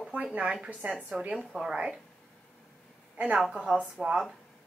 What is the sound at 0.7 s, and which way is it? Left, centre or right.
Speech, right.